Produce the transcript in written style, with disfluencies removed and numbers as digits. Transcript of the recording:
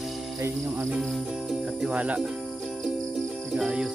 Ayun yung aming katiwala. Nag-aayos.